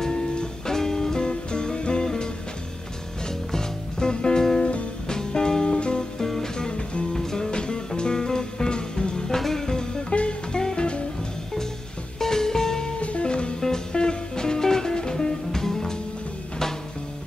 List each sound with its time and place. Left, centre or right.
0.7 s music: centre
6.2 s music: centre
6.5 s music: left
7.5 s music: left
9.3 s music: centre
10.0 s music: left
10.6 s music: left
12.2 s music: centre
13.0 s music: left
13.3 s music: left
13.6 s music: left